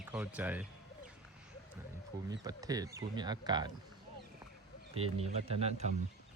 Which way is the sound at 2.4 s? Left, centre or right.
Centre.